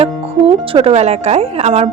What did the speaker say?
খুব ছোটবেলাকার আমার।